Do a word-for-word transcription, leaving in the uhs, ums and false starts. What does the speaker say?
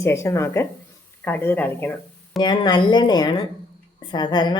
ശേഷം നമുക്ക് കടുക് തളിക്കണം. ഞാൻ നല്ലെണ്ണയാണ് സാധാരണ.